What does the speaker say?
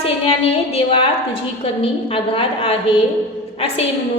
सैन्याने देवा तुझी करणी अगाध आहे असे म्हणून.